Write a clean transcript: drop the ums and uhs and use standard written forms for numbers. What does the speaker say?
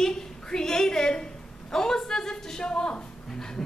Created almost as if to show off.